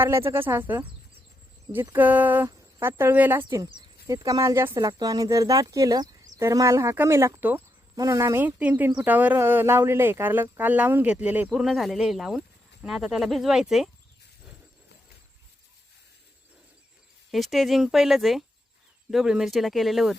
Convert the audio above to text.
कारल्याचं कसं असतं, जितकं पातळ वेल असतील तितका माल जास्त लागतो आणि जर दाट केलं तर माल हा कमी लागतो. म्हणून आम्ही 3-3 फुटावर लावलेलं आहे कारलं. काल लावून घेतलेलं आहे, पूर्ण झालेलं आहे लावून आणि आता त्याला भिजवायचं आहे. हे स्टेजिंग पहिलंच आहे, ढोबळी मिरचीला केलेलं होतं.